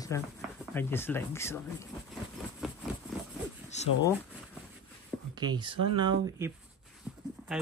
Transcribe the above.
Are just legs. So okay, so now if I